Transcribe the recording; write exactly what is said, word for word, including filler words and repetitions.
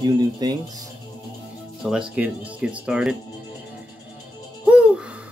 Few new things. So let's get let's get started. Whew.